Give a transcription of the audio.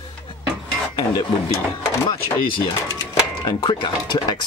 And it would be much easier and quicker to access.